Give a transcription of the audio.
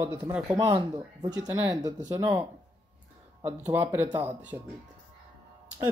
Ha detto, mi raccomando, non facete niente, se no, ha detto, va appretate, ci ha detto. E